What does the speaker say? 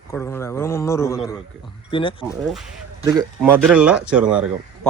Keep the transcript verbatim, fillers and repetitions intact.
കൊടുക്കണല്ലേ? വെറും മുന്നൂറ് രൂപ. മുന്നൂറ് രൂപക്ക്. പിന്നെ ഇത് മധുരമുള്ള ചെറുനാരകം.